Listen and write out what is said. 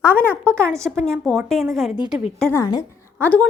അവൻ അപ്പം കാണിച്ചപ്പോൾ ഞാൻ പോട്ടെ എന്ന് കരുതിയിട്ട് വിട്ടതാണ്. അതുകൊണ്ട്.